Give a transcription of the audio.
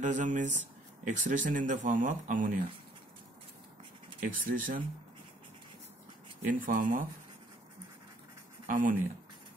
Means excretion in the form of ammonia. Excretion in form of ammonia.